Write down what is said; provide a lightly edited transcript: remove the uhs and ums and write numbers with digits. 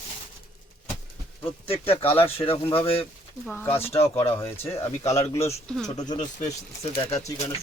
প্রত্যেকটা কালার সেরকম ভাবে কাজটাও করা হয়েছে। আমি কালারগুলো ছোট ছোট স্পেসে দেখাচ্ছি, কেন।